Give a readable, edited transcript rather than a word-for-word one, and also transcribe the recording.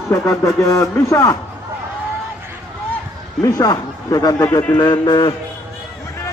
সেখান থেকে মিশা, মিশা সেখান থেকে দিলেন।